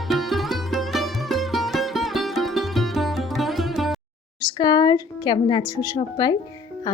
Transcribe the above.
নমস্কার, কেমন আছো সবাই?